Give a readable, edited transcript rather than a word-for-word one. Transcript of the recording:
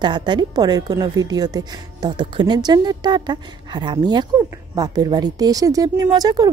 তাড়াতাড়ি পরের কোনো ভিডিওতে। ততক্ষণের জন্য টাটা। আর আমি এখন বাপের বাড়িতে এসে যেমনি মজা করব।